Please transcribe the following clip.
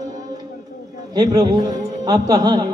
हे प्रभु, आप कहाँ हैं?